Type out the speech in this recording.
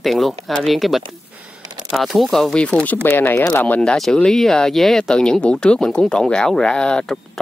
Tiền luôn. Riêng cái bịch thuốc Vifu Super này á, là mình đã xử lý dế từ những vụ trước, mình cũng trộn gạo ra.